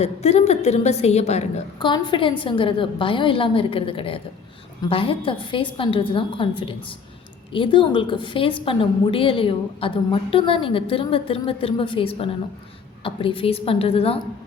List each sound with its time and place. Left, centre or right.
0.0 s a woman's voice: left